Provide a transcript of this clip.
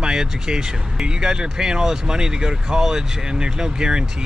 My education. You guys are paying all this money to go to college and there's no guarantee.